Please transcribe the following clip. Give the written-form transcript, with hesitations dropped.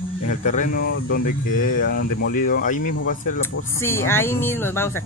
En el terreno donde que han demolido, ahí mismo va a ser la poza. Sí, ahí mismo vamos a